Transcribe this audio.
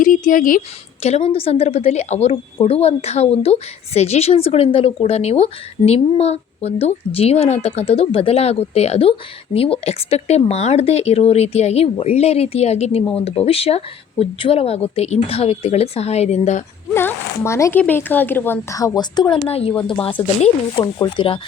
ಈ ರೀತಿಯಾಗಿ ಕೆಲವೊಂದು ಸಂದರ್ಭದಲ್ಲಿ ಅವರು ಕೊಡುವಂತಹ ಒಂದು ಸಜೆಷನ್ಸ್ಗಳಿಂದಲೂ ಕೂಡ ನೀವು ನಿಮ್ಮ ಒಂದು ಜೀವನ ಅಂತಕ್ಕಂಥದ್ದು ಬದಲಾಗುತ್ತೆ. ಅದು ನೀವು ಎಕ್ಸ್ಪೆಕ್ಟೇ ಮಾಡದೇ ಇರೋ ರೀತಿಯಾಗಿ ಒಳ್ಳೆ ರೀತಿಯಾಗಿ ನಿಮ್ಮ ಒಂದು ಭವಿಷ್ಯ ಉಜ್ವಲವಾಗುತ್ತೆ ಇಂತಹ ವ್ಯಕ್ತಿಗಳ ಸಹಾಯದಿಂದ. ಇನ್ನು ಮನೆಗೆ ಬೇಕಾಗಿರುವಂತಹ ವಸ್ತುಗಳನ್ನು ಈ ಒಂದು ಮಾಸದಲ್ಲಿ ನೀವು ಕೊಂಡ್ಕೊಳ್ತೀರಾ.